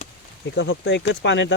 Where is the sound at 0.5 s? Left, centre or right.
Left.